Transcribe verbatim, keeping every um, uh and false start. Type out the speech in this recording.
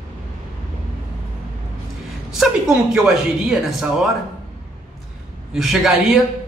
Sabe como que eu agiria nessa hora? Eu chegaria.